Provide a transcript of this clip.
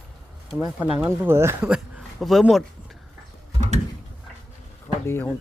ใช่ไหมผนังนั้นเผลอ เผลอหมด ข้อดีของ